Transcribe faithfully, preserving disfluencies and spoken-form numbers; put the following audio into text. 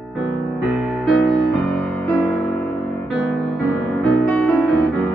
(no speech)